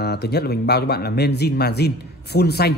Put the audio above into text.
Thứ nhất là mình bao cho bạn là men zin màn zin full xanh.